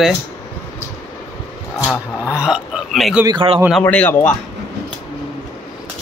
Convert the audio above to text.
हाँ, मेरे को भी खड़ा होना पड़ेगा बाबा.